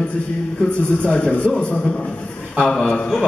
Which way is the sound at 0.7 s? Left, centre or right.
Left.